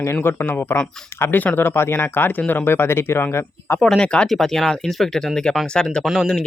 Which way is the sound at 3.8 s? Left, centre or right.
Centre.